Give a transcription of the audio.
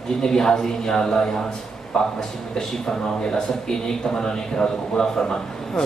जितने भी हाज़िरीन या अल्लाह यहाँ पाक मस्जिद में तशरीफ़ फरमा हो, अल्लाह सबकी नेक तमन्ना नेक इरादों को पूरा फरमा।